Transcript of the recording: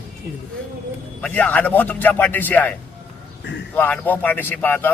म्हणजे अनुभव तुमच्या पाठीशी आहे. तो अनुभव पाठीशी पाहता.